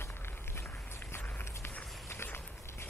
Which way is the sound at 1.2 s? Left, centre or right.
Left.